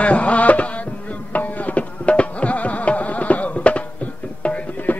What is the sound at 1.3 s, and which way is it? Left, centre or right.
Music, left.